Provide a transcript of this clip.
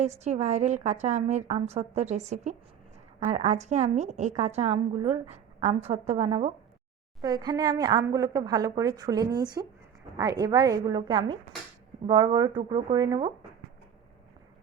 এসেছি ভাইরাল কাঁচা আমের আমসত্ত্বের রেসিপি। আর আজকে আমি এই কাঁচা আমগুলোর আমসত্ত্ব বানাবো। তো এখানে আমি আমগুলোকে ভালো করে ছুলে নিয়েছি, আর এবার এগুলোকে আমি বড় বড় টুকরো করে নেব।